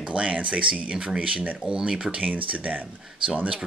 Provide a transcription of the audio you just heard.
Glance, they see information that only pertains to them. So on this